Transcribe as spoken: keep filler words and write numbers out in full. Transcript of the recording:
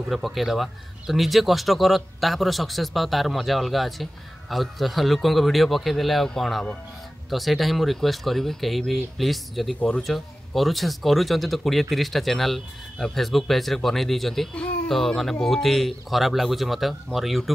ପକାଇଦେବା। ତ ନିଜେ କଷ୍ଟ କର, ତାପରେ ସକ୍ସେସ୍ ପାଅ, ତାର ମଜା ଅଲଗା ଅଛି। ଆଉ ତ ଲୋକଙ୍କ ଭିଡ଼ିଓ ପକାଇଦେଲେ ଆଉ କ'ଣ ହେବ? ତ ସେଇଟା ହିଁ ମୁଁ ରିକ୍ୱେଷ୍ଟ କରିବି, କେହି ବି ପ୍ଲିଜ୍ ଯଦି କରୁଛ କରୁଛ କରୁଛନ୍ତି ତ କୋଡ଼ିଏ ତିରିଶଟା ଚ୍ୟାନେଲ୍ ଫେସବୁକ୍ ପେଜ୍ରେ ବନେଇ ଦେଇଛନ୍ତି, ତ ମାନେ ବହୁତ ହି ଖରାପ ଲାଗୁଛି ମୋତେ ମୋର ୟୁଟ୍ୟୁବ୍।